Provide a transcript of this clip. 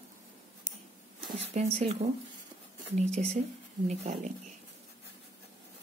इस पेंसिल को नीचे से निकालेंगे।